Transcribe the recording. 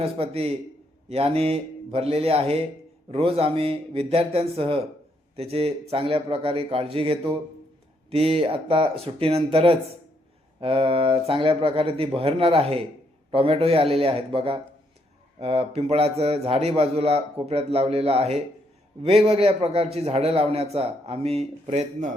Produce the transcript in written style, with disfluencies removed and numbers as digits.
वनस्पती याने भरलेले आहे. रोज आम्ही विद्यार्थ्यांसह त्याचे चांगल्या प्रकारे काळजी घेतो. ती आत्ता सुट्टीनंतरच चांगल्या प्रकारे ती बहरणार आहे. टोमॅटोही आलेले आहेत बघा. पिंपळाचं झाडही बाजूला कोपऱ्यात लावलेलं आहे. वेगवेगळ्या प्रकारची झाडं लावण्याचा आम्ही प्रयत्न.